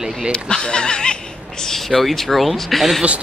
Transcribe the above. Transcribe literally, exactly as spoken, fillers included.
Bleek leeg te zijn. Zoiets voor ons. En het was